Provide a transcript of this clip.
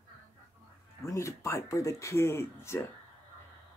We need to fight for the kids.